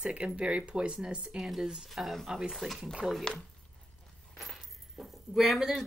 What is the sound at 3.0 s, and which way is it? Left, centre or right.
Speech, centre.